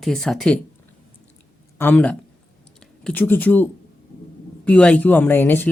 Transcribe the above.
সাথে আমরা কিছু কিছু PYQ আমরা এনেছিলাম।